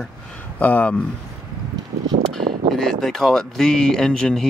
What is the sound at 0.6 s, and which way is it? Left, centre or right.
Speech, left.